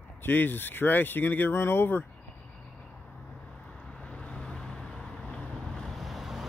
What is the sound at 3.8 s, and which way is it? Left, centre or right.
Vehicle, centre.